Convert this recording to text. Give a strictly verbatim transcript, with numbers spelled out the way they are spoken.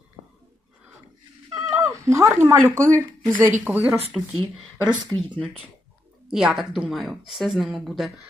Ну, гарні малюки за рік виростуть і розквітнуть. Я так думаю, все з ними буде.